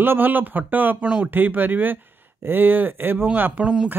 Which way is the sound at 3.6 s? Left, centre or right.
Right.